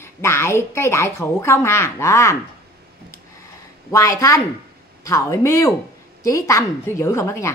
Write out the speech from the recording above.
Đại cây đại thụ không à. Đó. Hoài Thanh, Thoại Miêu, Chí Tâm, tôi giữ không đó cả nhà.